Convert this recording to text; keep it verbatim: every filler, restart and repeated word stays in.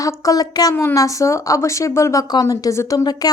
সকলে কেমন আছো অবশ্যই বলবা কমেন্টে যে তোমরা।